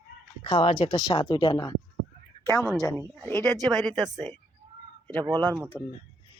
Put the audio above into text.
খাওয়ার যে একটা স্বাদ ওইটা না, কেমন জানি। আর এটার যে বাইরেতে আছে এটা বলার মতন না।